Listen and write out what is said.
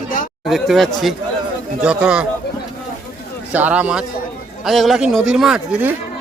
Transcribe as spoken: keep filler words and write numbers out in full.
দেখতে পাচ্ছি যত চারা মাছ। আচ্ছা, এগুলা কি নদীর মাছ দিদি?